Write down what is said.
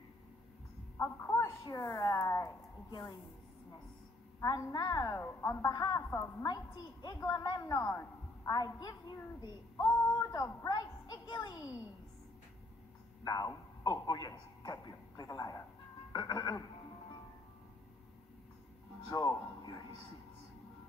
Of course you're, Achilles-ness. And now, on behalf of mighty Iglamemnon, I give you the Ode of Bright Achilles. Now? Oh yes, Cadmium, play the lyre. So, here he sits.